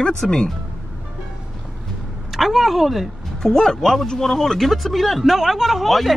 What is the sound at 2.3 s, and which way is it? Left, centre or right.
Speech, centre.